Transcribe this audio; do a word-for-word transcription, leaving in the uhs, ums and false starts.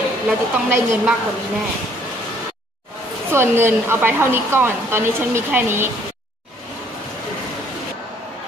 เราจะต้องได้เงินมากกว่านี้แน่ ส่วนเงินเอาไปเท่านี้ก่อน ตอนนี้ฉันมีแค่นี้